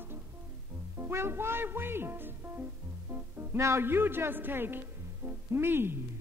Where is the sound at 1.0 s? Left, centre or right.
Right.